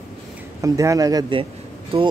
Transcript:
हम ध्यान अगर दें तो।